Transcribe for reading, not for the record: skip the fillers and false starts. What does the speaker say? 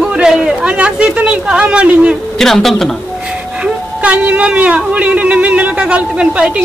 Gure, añ asi tanañ ka emadiña. China metam tana? Kañ emameya, hudiñ re nimin leka galti ben paiti.